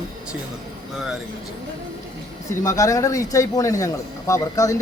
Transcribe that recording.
ചെയ്യുന്നത്, നല്ല കാര്യങ്ങൾ ചെയ്യുന്നത്. സിനിമാക്കാരങ്ങോട്ട് റീച്ചായി പോണേണ് ഞങ്ങൾ. അപ്പോൾ അവർക്ക് അതിന്റെ.